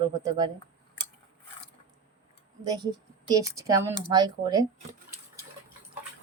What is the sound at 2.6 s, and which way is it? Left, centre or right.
A woman's voice, centre.